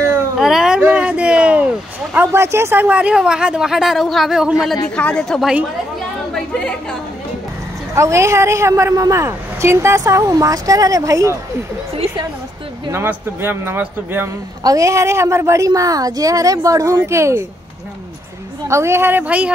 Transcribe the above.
हर हर महादेव। अउ बचे संगवारी हो, वहा डहर अउ हावे, ओहू मन ला दिखा देथो भाई। अउ ए हरे हमर ममा चिंता साहू, मास्टर हरे भाई। नमस्तुभ्यम, नमस्तुभ्यम। अउ ए हरे हमर बड़ी माँ, जे हरे बढ़ुम के। अउ ए हरे भाई।